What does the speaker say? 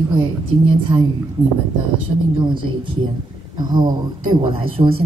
会今天参与你们的生命中的这一天，然后对我来说，现。